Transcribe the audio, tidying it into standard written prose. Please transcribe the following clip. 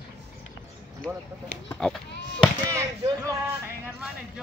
Au.